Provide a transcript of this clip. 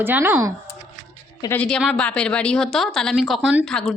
জানো, এটা যদি আমার বাপের বাড়ি হতো তাহলে আমি কখন ঠাকুর।